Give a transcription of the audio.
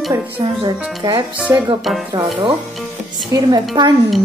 Super książeczkę Psiego Patrolu z firmy Panini.